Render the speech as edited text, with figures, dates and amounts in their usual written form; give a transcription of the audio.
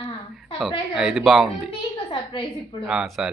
Surprise. ఇది బాగుంది. నీకు సర్ప్రైజ్ ఇప్పుడు. సరే.